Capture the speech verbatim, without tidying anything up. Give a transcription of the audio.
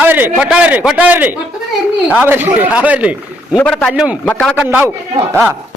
വരല് കൊട്ട വരല് കൊട്ട വരല് ആ വരല് ആ വരല്. ഇന്ന് ഇവിടെ തല്ലും മക്കളൊക്കെ ഉണ്ടാവും. ആ.